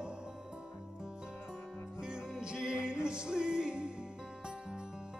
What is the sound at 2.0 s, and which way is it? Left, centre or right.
Music, centre.